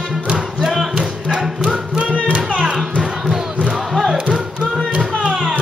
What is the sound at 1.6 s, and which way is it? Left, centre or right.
Music, right.